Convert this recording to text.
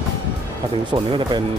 มาถึงส่วนนี้ก็จะเป็น